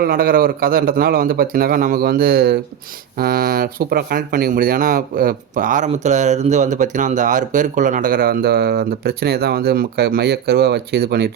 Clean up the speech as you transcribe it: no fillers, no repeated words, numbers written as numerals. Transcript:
நடக்கிற ஒரு கதைன்றதுனால வந்து பார்த்தீங்கன்னாக்கா நமக்கு வந்து சூப்பராக கனெக்ட் பண்ணிக்க முடியுது. ஏன்னா இப்போ ஆரம்பத்தில் இருந்து வந்து பார்த்தீங்கன்னா அந்த 6 பேருக்குள்ளே நடக்கிற அந்த அந்த பிரச்சனையை தான் வந்து மையக்கருவாக வச்சு இது பண்ணிட்டு.